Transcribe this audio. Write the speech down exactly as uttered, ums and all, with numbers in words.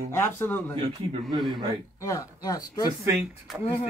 Absolutely. You know, keep it really right. Yeah, yeah, straight. Succinct. Mm-hmm.